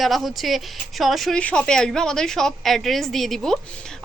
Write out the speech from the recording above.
যারা হচ্ছে সরাসরি শপে আসবে, আমাদের শপ অ্যাড্রেস দিয়ে দিব।